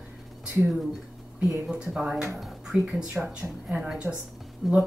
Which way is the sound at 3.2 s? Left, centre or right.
Centre.